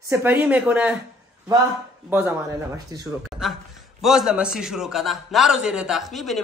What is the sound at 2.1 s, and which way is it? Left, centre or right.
Speech, centre.